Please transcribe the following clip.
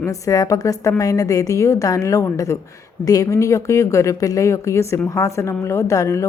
శాపగ్రస్తమైనదేదియు దానిలో ఉండదు. దేవుని యొక్కయు గొర్రెపిల్ల యొక్కయు సింహాసనములు దానిలో.